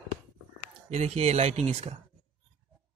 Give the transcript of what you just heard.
ये देखिए ये लाइटिंग इसका।